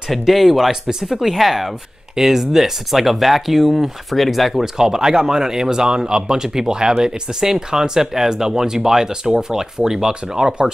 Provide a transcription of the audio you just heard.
Today, what I specifically have is this. It's like a vacuum. I forget exactly what it's called, but I got mine on Amazon. A bunch of people have it. It's the same concept as the ones you buy at the store for like 40 bucks at an auto parts